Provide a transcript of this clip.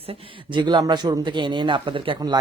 যেগুলো আমরা শোরুম থেকে এনে এনে আপনাদেরকে এখন।